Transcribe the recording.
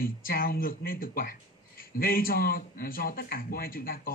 Trào ngược lên thực quản, gây cho tất cả cô anh chúng ta có.